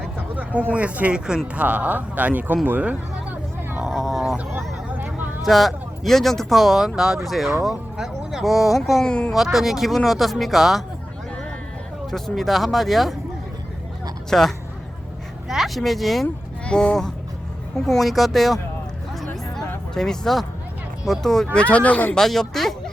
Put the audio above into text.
홍콩에서 제일 큰 탑, 아니 건물. 자, 이현정 특파원 나와주세요. 뭐 홍콩 왔더니 기분은 어떻습니까? 좋습니다. 한마디야? 자, 네? 심혜진, 뭐 홍콩 오니까 어때요? 재밌어. 재밌어? 뭐 또 왜 저녁은 맛이 없디?